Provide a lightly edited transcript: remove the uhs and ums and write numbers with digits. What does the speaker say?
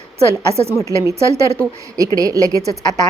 चल असंच म्हटलं मी, चल तर तू. इकडे लगेचच आता.